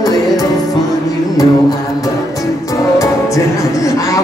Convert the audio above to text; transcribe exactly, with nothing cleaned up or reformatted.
Little fun, you know I love to go down. I